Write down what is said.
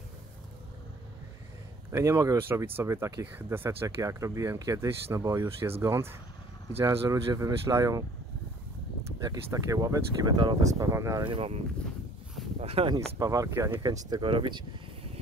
No i nie mogę już robić sobie takich deseczek, jak robiłem kiedyś, no bo już jest gąd. Widziałem, że ludzie wymyślają jakieś takie ławeczki metalowe spawane, ale nie mam ani spawarki, ani chęci tego robić.